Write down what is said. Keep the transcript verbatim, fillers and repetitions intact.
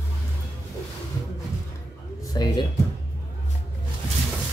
Side.